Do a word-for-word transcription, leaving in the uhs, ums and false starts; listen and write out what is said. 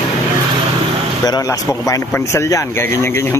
Pero ang last po kumain ng pandesal yan, kaya ganyan-ganyan.